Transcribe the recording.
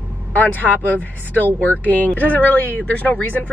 On top of still working. It doesn't really, there's no reason for